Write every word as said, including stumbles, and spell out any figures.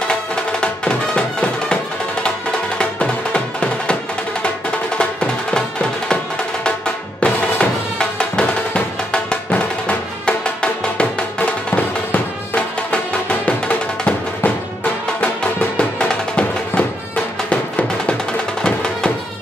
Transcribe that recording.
(no speech)